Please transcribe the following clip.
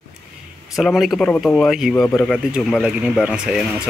Assalamualaikum warahmatullahi wabarakatuh. Jumpa lagi nih bareng saya Nangsa.